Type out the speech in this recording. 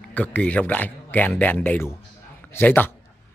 Cực kỳ rộng rãi, kèn đèn đầy đủ, giấy tờ.